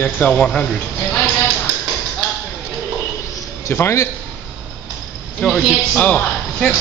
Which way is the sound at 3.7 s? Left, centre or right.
Left.